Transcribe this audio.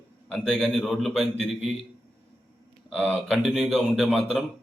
అంతేగాని రోడ్ల పైన తిరిగి కంటిన్యూగా ఉంటే మాత్రం.